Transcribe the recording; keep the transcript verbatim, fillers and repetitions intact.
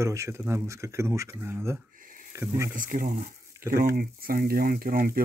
Короче, это надо как кенгушка, наверное, да? Кенгушка. Нет, это с Кирона. Это... Кирон, Сангион, Кирон.